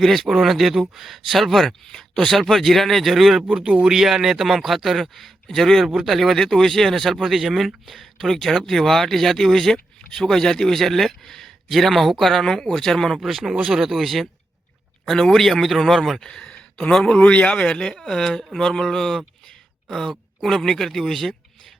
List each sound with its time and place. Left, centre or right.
0.0 s speech: centre
3.5 s speech: right
3.8 s speech: centre
13.1 s speech: centre
16.2 s speech: centre
16.6 s a sound: left
16.9 s speech: centre
17.2 s speech: left; by 21.2 s centre